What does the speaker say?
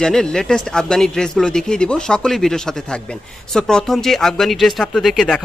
ডিজাইনের লেটেস্ট আফগানি ড্রেসগুলো দেখিয়ে দিব, সকলেই ভিডিওর সাথে থাকবেন। সো প্রথম যে আফগানি ড্রেসটা আপনাদেরকে দেখা।